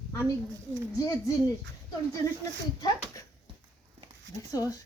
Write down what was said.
আমি যে জিনিস তোর জিনিস না তুই থাক। দেখছোস?